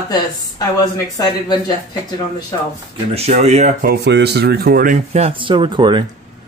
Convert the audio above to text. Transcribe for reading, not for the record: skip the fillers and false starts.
This. I wasn't excited when Jeff picked it on the shelf. Gonna show you. Hopefully this is recording. Yeah, it's still recording.